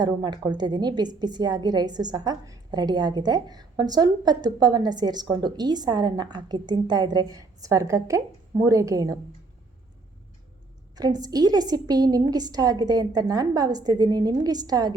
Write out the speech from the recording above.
Serve ಮಾಡ್ಕೊಳ್ತಿದ್ದೀನಿ. ಬಿಸಿ ಬಿಸಿಯಾಗಿ rice ಸಹ ರೆಡಿಯಾಗಿದೆ. ಒಂದು ಸ್ವಲ್ಪ ತುಪ್ಪವನ್ನು ಸೇರಿಸ್ಕೊಂಡು ಈ ಸಾರನ್ನು ಹಾಕಿ ತಿಂತಾಯಿದ್ರೆ ಸ್ವರ್ಗಕ್ಕೆ ಮೂರೆಗೇಣು. ಫ್ರೆಂಡ್ಸ್, ಈ ರೆಸಿಪಿ ನಿಮಗಿಷ್ಟ ಆಗಿದೆ ಅಂತ ನಾನು ಭಾವಿಸ್ತಿದ್ದೀನಿ. ನಿಮಗಿಷ್ಟ ಆಗಿ.